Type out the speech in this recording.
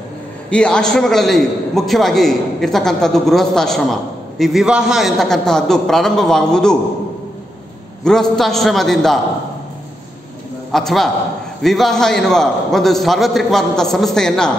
ಈ ಆಶ್ರಮಗಳಲ್ಲಿ ಮುಖ್ಯವಾಗಿ ಇರ್ತಕ್ಕಂಥದ್ದು ಗೃಹಸ್ಥಾಶ್ರಮ. ಈ ವಿವಾಹ ಎಂತಕ್ಕಂತಹದ್ದು ಪ್ರಾರಂಭವಾಗುವುದು ಗೃಹಸ್ಥಾಶ್ರಮದಿಂದ, ಅಥವಾ ವಿವಾಹ ಎನ್ನುವ ಒಂದು ಸಾರ್ವತ್ರಿಕವಾದಂಥ ಸಂಸ್ಥೆಯನ್ನು.